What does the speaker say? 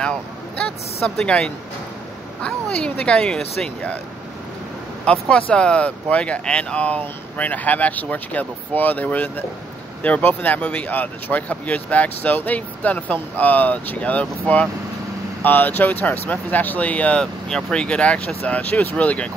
Now, that's something I don't even think I even seen yet. Of course, Boyega and Reynor have actually worked together before. They were both in that movie, Detroit, a couple years back. So they've done a film together before. Jodie Turner-Smith is actually pretty good actress. She was really good in